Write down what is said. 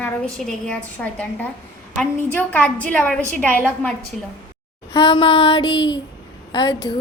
আরও বেশি রেগে আছে শয়তানটা, আর নিজেও কাঁদছিল, আবার বেশি ডায়লগ মারছিল। হামারি।